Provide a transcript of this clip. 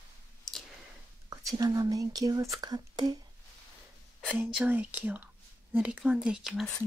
こちらの綿球を使って洗浄液を塗り込んでいきます。